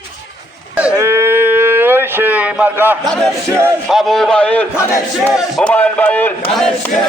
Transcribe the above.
এই সেই মার্কা বাবু ভাইয়ের, হুমায়ুন ভাইয়ের।